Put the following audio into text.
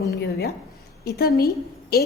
घेऊया. इथं मी 1